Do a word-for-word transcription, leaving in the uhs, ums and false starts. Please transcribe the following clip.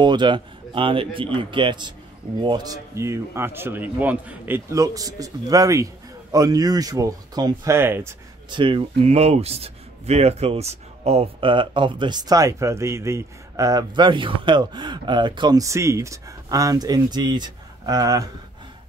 Order and it, you get what you actually want. It looks very unusual compared to most vehicles of uh, of this type. Uh, the the uh, very well uh, conceived and indeed uh,